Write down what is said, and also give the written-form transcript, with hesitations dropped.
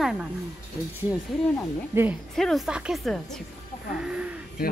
할 만한. 여기 진짜 새로 해놨네? 네, 새로 싹 했어요, 지금.